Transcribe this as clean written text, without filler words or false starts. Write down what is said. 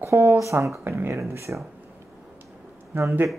こう三角に見えるんですよ。なんで、